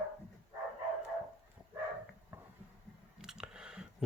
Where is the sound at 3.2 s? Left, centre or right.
Centre.